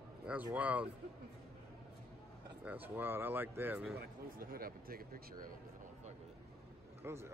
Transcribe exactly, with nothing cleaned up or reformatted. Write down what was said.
That's wild. That's wild. I like that, man. I want to close the hood up and take a picture of it, but I don't want to fuck with it. Close it.